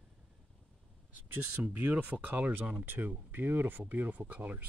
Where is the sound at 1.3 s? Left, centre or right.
Right.